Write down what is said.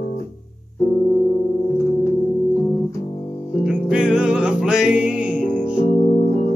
Can feel the flames.